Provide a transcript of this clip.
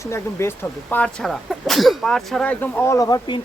একদম বেস্ট হবে। পাড় ছাড়া একদম all over print.